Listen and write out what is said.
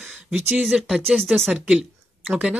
which is touches the circle, ఓకేనా.